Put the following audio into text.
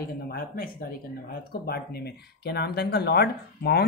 करना, भारत में हिस्सेदारी करना, भारत को बांटने में। क्या नाम था इनका? लॉर्ड।